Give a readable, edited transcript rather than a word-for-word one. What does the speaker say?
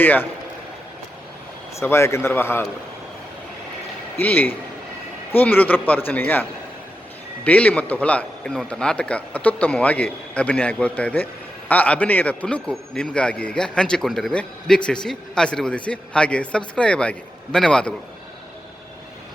ಸವಾಯ ಗಂಧರ್ವ ಹಾಲ್. ಇಲ್ಲಿ ಕುಂರುದ್ರಪ್ಪ ರಚನೆಯ ಬೇಲಿ ಮತ್ತು ಹೊಲ ಎನ್ನುವಂಥ ನಾಟಕ ಅತ್ಯುತ್ತಮವಾಗಿ ಅಭಿನಯಗೊಳ್ತಾ ಇದೆ. ಆ ಅಭಿನಯದ ತುಣುಕು ನಿಮಗಾಗಿ ಈಗ ಹಂಚಿಕೊಂಡಿರುವೆ. ವೀಕ್ಷಿಸಿ, ಆಶೀರ್ವದಿಸಿ, ಹಾಗೆ ಸಬ್ಸ್ಕ್ರೈಬ್ ಆಗಿ. ಧನ್ಯವಾದಗಳು.